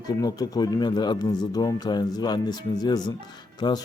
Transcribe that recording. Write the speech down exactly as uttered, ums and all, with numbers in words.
Nokta koyduğum yerlere adınızı, doğum tarihinizi ve anne isminizi yazın. Daha